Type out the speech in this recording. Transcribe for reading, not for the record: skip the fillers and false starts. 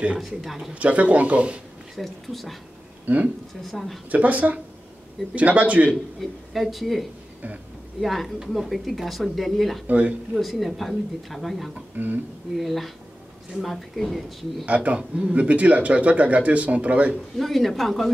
Assez d'argent. Tu as fait quoi encore? C'est tout ça. C'est ça là. C'est pas ça? Et puis, Tu n'as pas tué? Il a tué. Il y a mon petit garçon dernier là. Oui. Lui aussi n'a pas eu de travail encore. Il est là. C'est ma fille que j'ai tué. Attends, le petit là, toi qui as gâté son travail. Non, il n'a pas encore eu.